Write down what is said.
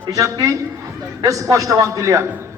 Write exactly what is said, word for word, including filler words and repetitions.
হিসাব কি? স্পষ্ট এবং ক্লিয়ার।